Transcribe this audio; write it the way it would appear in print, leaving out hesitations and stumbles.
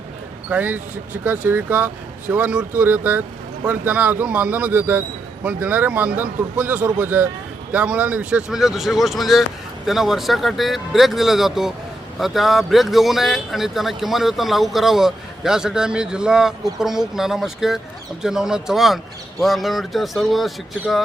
काही शिक्षिका सेविका सेवानिवृत्तीवर येत आहेत, पण त्यांना अजून मानधन देत आहेत, पण देणारे मानधन तुटपुंज स्वरूपाचे आहे. त्यामुळे आणि विशेष म्हणजे दुसरी गोष्ट म्हणजे त्यांना वर्षाकाठी ब्रेक दिला जातो. त्या ब्रेक देऊ नये आणि त्यांना किमान वेतन लागू करावं, यासाठी आम्ही जिल्हा उपप्रमुख नाना मस्के, आमचे नवनाथ चव्हाण व अंगणवाडीच्या सर्व शिक्षिका.